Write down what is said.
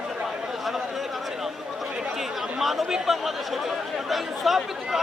একটি মানবিক বাংলাদেশ হবে, একটা ইনসাফ ভিত্তিক।